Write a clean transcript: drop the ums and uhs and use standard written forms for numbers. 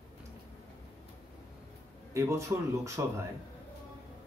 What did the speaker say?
এবছর লোকসভায়।